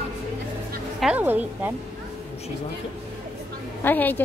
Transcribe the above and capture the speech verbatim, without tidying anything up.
Ella will eat them. She's like it. Okay, just.